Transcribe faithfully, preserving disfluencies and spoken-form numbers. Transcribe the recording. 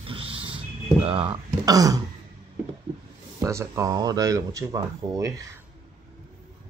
Đó. Ta sẽ có ở đây là một chiếc vàng khối.